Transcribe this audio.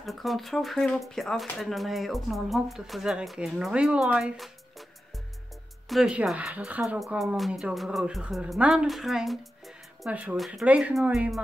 Er komt zoveel op je af en dan heb je ook nog een hoop te verwerken in real life. Dus ja, dat gaat ook allemaal niet over roze geur en maneschijn. Maar zo is het leven nou eenmaal.